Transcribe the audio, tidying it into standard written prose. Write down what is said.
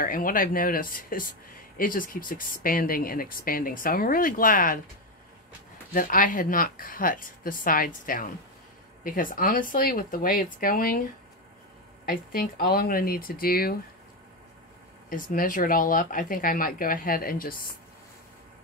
And what I've noticed is it just keeps expanding and expanding. So I'm really glad that I had not cut the sides down, because honestly, with the way it's going, I think all I'm going to need to do is measure it all up. I think I might go ahead and just